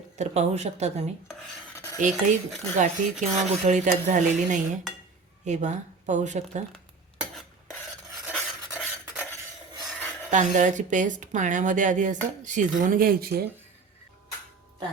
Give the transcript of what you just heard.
तर पाहू शकता तुम्ही, एकही गाठी किंवा गुठळी त्यात झालेली नाही आहे. हे पहा, पाहू शकता. तांदळाची पेस्ट पाण्यामध्ये आधी असं शिजवून घ्यायची आहे.